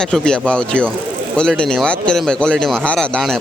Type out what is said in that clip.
રૂપિયા ભાવ થયો. ક્વોલિટીની વાત કરીએ ભાઈ, ક્વોલિટીમાં સારા દાણે.